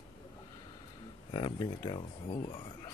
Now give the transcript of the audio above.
I'll bring it down a whole lot.